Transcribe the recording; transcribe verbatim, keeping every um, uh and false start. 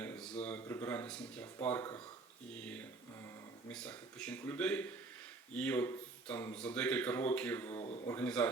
З прибирання сміття в парках і е, в місцях відпочинку людей. І от там за декілька років організація.